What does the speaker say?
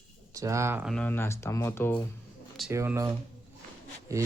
ચા અને નાસ્તામાં તો સેવ ને. એ.